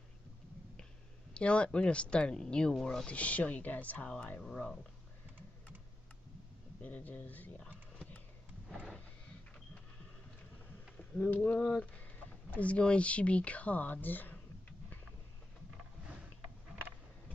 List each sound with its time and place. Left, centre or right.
1.3 s speech: left
3.1 s speech: left
6.8 s speech: left
11.0 s speech: left
11.8 s a sound: left
12.5 s speech: left
16.0 s mechanisms: centre